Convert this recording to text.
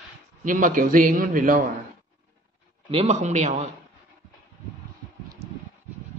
Nhưng mà kiểu gì anh vẫn phải lo à, nếu mà không đeo á.